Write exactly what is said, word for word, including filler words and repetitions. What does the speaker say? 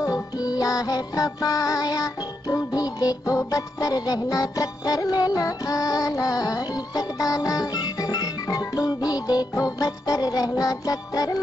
किया है सफाया। तुम भी देखो बचकर रहना, चक्कर में न आना। ईसक दाना, तुम भी देखो बचकर रहना, चक्कर।